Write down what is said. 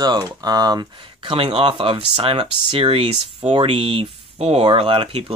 So, coming off of Synup Series 44, a lot of people